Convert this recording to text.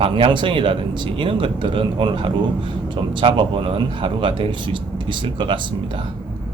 방향성이라든지 이런 것들은 오늘 하루 좀 잡아보는 하루가 될 수 있을 것 같습니다.